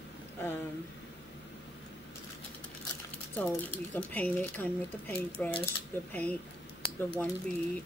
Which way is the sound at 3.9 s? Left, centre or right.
Centre.